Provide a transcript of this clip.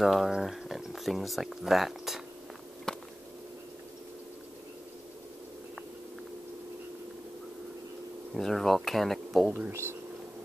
Are and things like that. These are volcanic boulders.